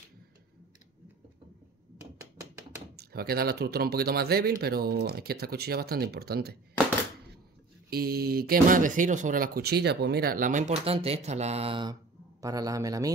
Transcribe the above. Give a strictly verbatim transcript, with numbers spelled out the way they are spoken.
Se va a quedar la estructura un poquito más débil, pero es que esta cuchilla es bastante importante. ¿Y qué más deciros sobre las cuchillas? Pues mira, la más importante es esta, la para la melamina.